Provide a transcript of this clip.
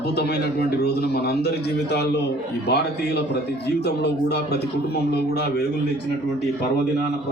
అద్భుతమైనటువంటి రోజున మనందరి జీవితాల్లో, ఈ భారతీయుల ప్రతి జీవితంలో కూడా, ప్రతి కుటుంబంలో కూడా వెలుగులు తెచ్చినటువంటి పర్వదినాన.